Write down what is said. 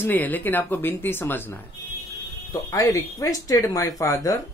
नहीं है, लेकिन आपको विनती समझना है। तो I requested my father.